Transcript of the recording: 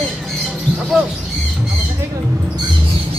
Apo.